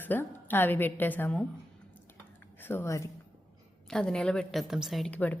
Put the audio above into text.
అవి పెట్టేసాము. సో అది నిలబెట్టేద్దాం, సైడ్కి పడి.